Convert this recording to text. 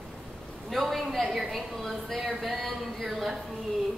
Knowing that your ankle is there, bend your left knee.